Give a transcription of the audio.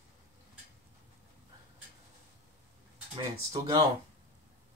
Man, it's still going.